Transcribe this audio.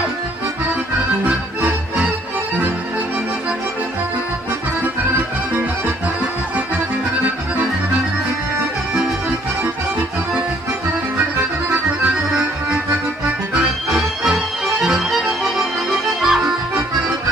(no speech)